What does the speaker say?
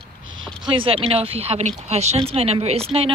Please let me know if you have any questions. My number is 9.